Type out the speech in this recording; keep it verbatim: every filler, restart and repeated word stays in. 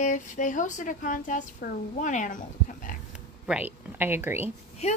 If they hosted a contest for one animal to come back. Right, I agree. Who